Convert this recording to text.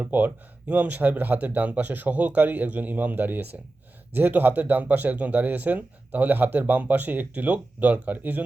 পর ইমাম সাহেবের হাতের ডান পাশে সহকারী একজন ইমাম দাঁড়িয়েছেন। যেহেতু হাতের ডান পাশে একজন দাঁড়িয়েছেন, তাহলে হাতের বাম পাশে একটি লোক দরকার। এই জন্য।